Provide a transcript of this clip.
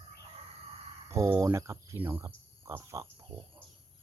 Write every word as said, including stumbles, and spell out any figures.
โพนะครับพี่น้องครับกาฝากโพ